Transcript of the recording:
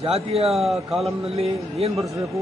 ಜಾತಿಯ ಕಾಲಂನಲ್ಲಿ ಏನು ಬರೆಸಬೇಕು?